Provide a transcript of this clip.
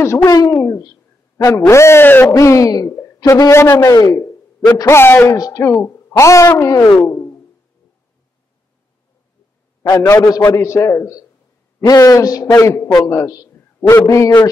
His wings, and woe be to the enemy that tries to harm you. And notice what he says. His faithfulness will be your